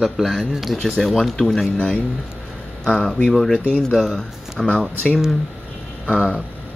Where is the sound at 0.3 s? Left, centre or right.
Centre.